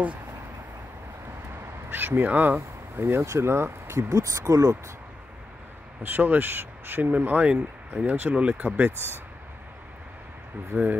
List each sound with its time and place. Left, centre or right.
1.9 s speech: right
3.0 s speech: right
4.1 s speech: right
6.0 s speech: right
10.7 s speech: right